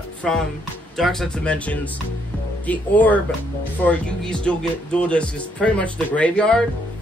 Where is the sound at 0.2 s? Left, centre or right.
Centre.